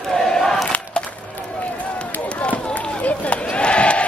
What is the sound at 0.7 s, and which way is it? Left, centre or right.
Battle cry, left.